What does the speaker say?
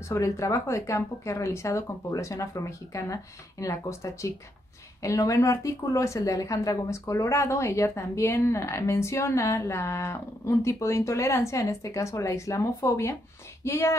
Sobre el trabajo de campo que ha realizado con población afromexicana en la Costa Chica. El noveno artículo es el de Alejandra Gómez Colorado. Ella también menciona un tipo de intolerancia, en este caso la islamofobia, y ella